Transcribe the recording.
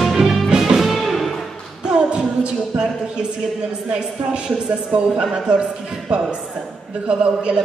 Teatr Ludzi Upartych jest jednym z najstarszych zespołów amatorskich w Polsce. Wychował wiele